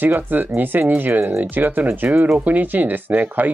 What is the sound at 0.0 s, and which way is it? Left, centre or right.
Speech, right.